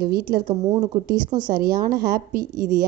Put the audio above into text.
எங்கள் வீட்டில் இருக்க 3 குட்டீஸ்க்கும் சரியான ஹாப்பி. இது.